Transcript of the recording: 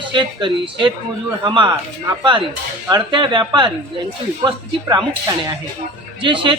शेतकरी, शेतमजूर, हमाल, मापारी, अडत्या व्यापारी यांची उपस्थिती प्रामुख्याने आहे. जे शेत.